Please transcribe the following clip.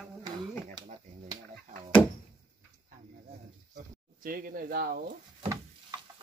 Chế cái này ra.